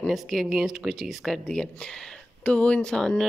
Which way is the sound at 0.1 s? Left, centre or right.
Centre.